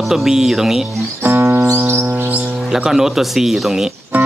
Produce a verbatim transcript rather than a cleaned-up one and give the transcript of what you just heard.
ตัว B อยู่ตรงนี้ แล้วก็โน้ตตัว C อยู่ตรงนี้